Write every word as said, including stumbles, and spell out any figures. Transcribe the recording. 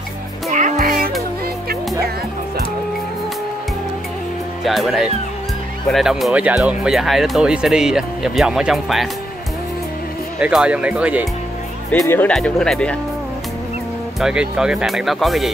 Trời, bên này bên đây đông người quá trời luôn. Bây giờ hai đứa tôi sẽ đi vòng vòng ở trong phạc để coi trong này có cái gì. Đi, đi hướng nào, trong hướng này đi ha. Coi cái coi cái phạc này nó có cái gì.